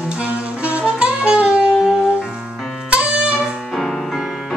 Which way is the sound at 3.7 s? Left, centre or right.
Centre.